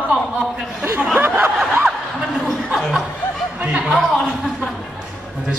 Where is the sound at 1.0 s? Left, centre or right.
Centre.